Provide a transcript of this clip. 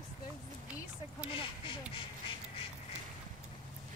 There's the geese are coming up to the.